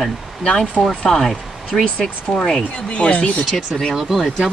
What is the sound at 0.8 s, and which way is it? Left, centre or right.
Speech, centre.